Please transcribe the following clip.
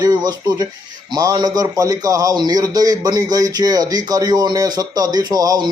જેવી વસ્તુ છે. મહાનગરપાલિકા હાવ નિર્દય બની ગઈ છે. અધિકારીઓ અને સત્તાધીશો હાવ.